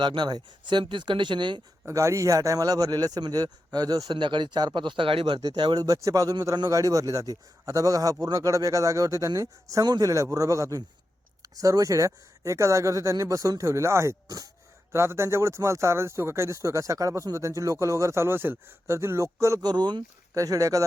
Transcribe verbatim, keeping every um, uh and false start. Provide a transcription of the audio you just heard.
लागणार आहे. सेम तीच कंडिशन आहे. गाडी ह्या टायमाला भरलेली असते, म्हणजे अ, जर संध्याकाळी चार पाच वाजता गाडी भरते, त्यावेळेस बच्चे पाजून मित्रांनो गाडी भरली जाते. आता बघा, हा पूर्ण कडप एका जागेवरती त्यांनी सांगून ठेवलेला आहे पूर्ण. बघा तुम्ही, सर्व शेळ्या एका जागेवरती त्यांनी बसवून ठेवलेल्या आहेत. तर आता त्यांच्याकडे तुम्हाला चारा दिसतो का, काही दिसतोय का? सकाळपासून जर त्यांची लोकल वगैरे चालू असेल तर ती लोकल करून त्या शेळ्या एका.